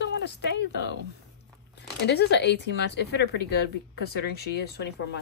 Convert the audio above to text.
Don't want to stay though. And this is an 18 months. It fit her pretty good considering she is 24 months.